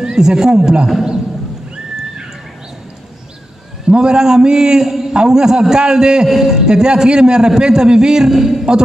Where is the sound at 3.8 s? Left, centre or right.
Centre.